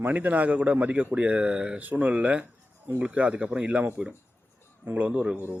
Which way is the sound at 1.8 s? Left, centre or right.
Right.